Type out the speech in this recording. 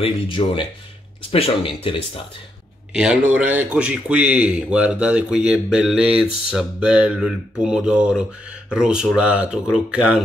Religione, specialmente l'estate. E allora eccoci qui, guardate qui che bellezza, bello il pomodoro rosolato, croccante.